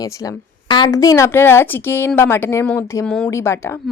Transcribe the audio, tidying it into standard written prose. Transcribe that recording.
নিয়েছিলাম। একদিন আপনারা চিকেন বা মাটনের মধ্যে মৌরি বাটা।